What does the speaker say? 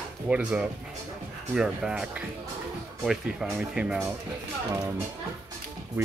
What is up? We are back. Wifey finally came out. We